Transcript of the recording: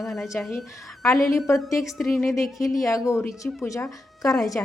घालायची आहे. आलेली प्रत्येक स्त्रीने देखील या गौरीची पूजा करायची आहे.